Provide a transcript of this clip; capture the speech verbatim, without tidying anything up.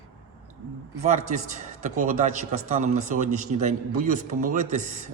Вартість такого датчика станом на сьогоднішній день, боюсь помилитись.